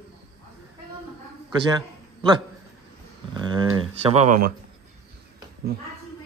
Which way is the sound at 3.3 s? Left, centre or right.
Centre.